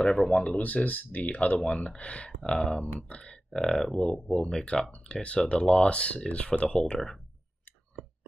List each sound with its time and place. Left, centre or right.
0.0 s speech: centre
0.6 s speech: left
2.5 s speech: centre
2.8 s speech: left
3.4 s speech: centre; by 6.7 s left
6.7 s speech: centre